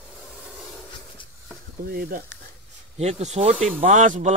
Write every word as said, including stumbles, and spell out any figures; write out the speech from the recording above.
एक सोटी बांस।